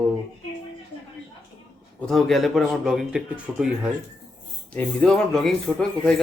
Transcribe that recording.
কোথাও গেলে পরে আমার ব্লগিংটা একটু ছোটোই হয়, এমনিতেও আমার ব্লগিং ছোটো হয়, কোথায়।